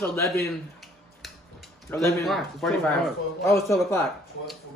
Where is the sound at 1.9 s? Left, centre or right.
Centre.